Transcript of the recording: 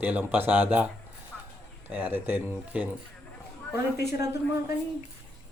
Tilang pasada. Kaya reten ken. Kurang iti sirador mga kani.